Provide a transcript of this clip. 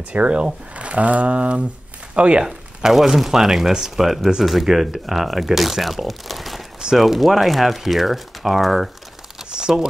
Material. Oh yeah, I wasn't planning this, but this is a good example. So what I have here are solar